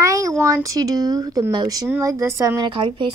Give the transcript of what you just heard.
I want to do the motion like this, so I'm going to copy paste.